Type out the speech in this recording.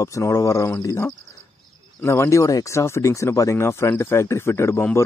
ஆப்ஷனோட வர்ற வண்டி தான். இந்த வண்டியோட எக்ஸ்ட்ரா ஃபிட்டிங்ஸ்னு பார்த்தீங்கன்னா front factory fitted bumper.